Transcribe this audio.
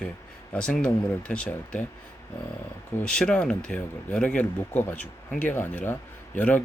야생동물을 퇴치할 때 그 싫어하는 대역을 여러 개를 묶어가지고 한 개가 아니라 여러.